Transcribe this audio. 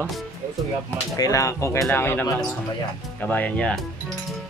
Kung kailangan nyo ng mga kabayan niya.